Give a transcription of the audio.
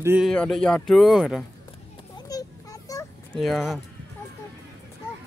Di ada jatuh gitu. Ya.